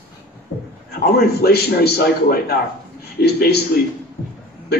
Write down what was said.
Our inflationary cycle right now is basically the